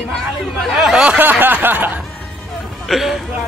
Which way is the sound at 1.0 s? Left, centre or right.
Right.